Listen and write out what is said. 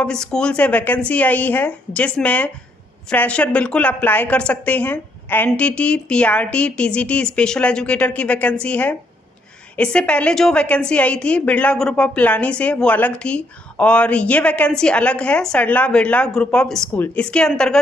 Of school से vacancy आई है, जिसमें फ्रेशर बिल्कुल अप्लाई कर सकते हैं। NTT, PRT, TGT, special educator की वैकेंसी है। इससे पहले जो वैकेंसी आई थी बिरला ग्रुप ऑफ पिलानी से, वो अलग थी और ये वैकेंसी अलग है, Sarla Birla group of school. इसके अंतर्गत।